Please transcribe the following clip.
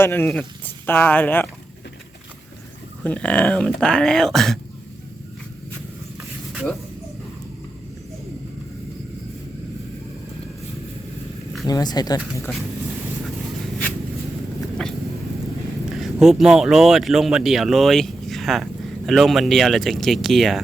ต้นอันตายแล้ว คุณอ้าว มันตายแล้ว นี่มาใส่ต้นนี้ก่อน ฮุบหม้อโลด ลงบาดเดียวเลยค่ะ ลงบาดเดียวแล้วจั่งเกลี่ยๆ